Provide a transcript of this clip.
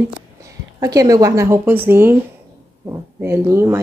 Aqui é meu guarda-roupazinho, ó, velhinho, mas.